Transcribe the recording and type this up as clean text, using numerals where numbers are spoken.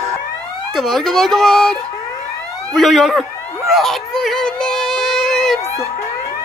Come on, come on, come on! We gotta go. Run for your lives!